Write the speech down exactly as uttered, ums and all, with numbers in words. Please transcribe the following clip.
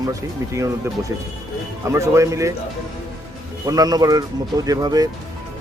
আমরা সেই মিটিংয়ের মধ্যে বসেছি। আমরা সবাই মিলে অন্যান্যবারের মতো যেভাবে।